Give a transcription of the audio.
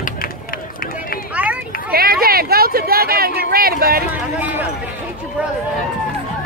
Carrington, go to dugout and get ready, buddy. I know you're not. Teach your brother.